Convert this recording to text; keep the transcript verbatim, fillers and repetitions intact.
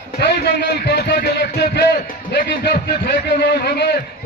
कई दंगल कांसा के लगते थे, लेकिन जब से ठेकेदार हो गए।